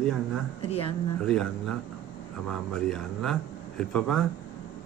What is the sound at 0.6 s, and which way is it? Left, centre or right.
Speech, left.